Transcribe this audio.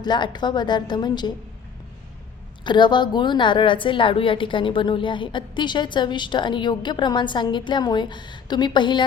आठवा पदार्थ म्हणजे रवा गुळ नारळाचे लाडू या ठिकाणी बनवले आहे. अतिशय चविष्ट आणि योग्य प्रमाण सांगितल्यामुळे तुम्ही पहिल्या.